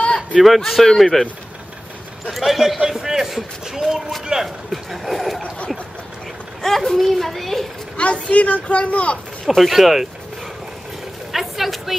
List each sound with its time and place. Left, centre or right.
0.0 s a sound: left
0.4 s a man's voice: centre
2.3 s a man's voice: centre; by 4.5 s right
4.9 s a man's voice: centre
6.6 s a man's voice: centre
8.0 s a woman's voice: left
9.6 s a man's voice: centre
11.3 s a sound: centre